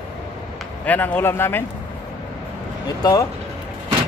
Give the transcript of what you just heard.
Ayan ang ulam namin. Ito.